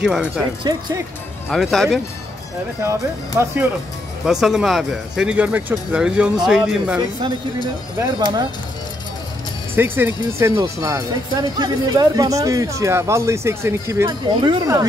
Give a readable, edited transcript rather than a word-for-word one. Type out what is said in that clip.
Ahmet abi. Çek çek çek. Ahmet abi. Evet abi. Basıyorum. Basalım abi. Seni görmek çok güzel. Önce onu söyleyeyim ben. 82 bini ver bana. 82 bin senin olsun abi. 82 bini ver bana. 3'te 3 ya. Vallahi 82 bin. Oluyor mu?